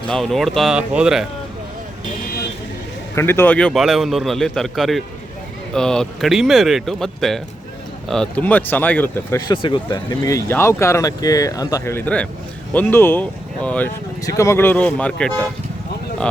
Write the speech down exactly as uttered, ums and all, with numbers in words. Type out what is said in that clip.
ನಾವು ನೋಡ್ತಾ ಹೋದರೆ ಖಂಡಿತವಾಗಿಯೂ ಬಾಳೆಹೊನ್ನೂರಿನಲ್ಲಿ ತರಕಾರಿ ಕಡಿಮೆ ರೇಟು ಮತ್ತು ತುಂಬ ಚೆನ್ನಾಗಿರುತ್ತೆ, ಫ್ರೆಶ್ ಸಿಗುತ್ತೆ ನಿಮಗೆ. ಯಾವ ಕಾರಣಕ್ಕೆ ಅಂತ ಹೇಳಿದರೆ, ಒಂದು ಆ, ಚಿಕ್ಕಮಗಳೂರು ಮಾರ್ಕೆಟ್.